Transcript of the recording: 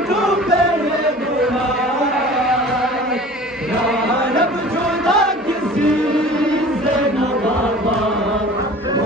तो पहरेदार, या रब जुदा किसी से न बाबा।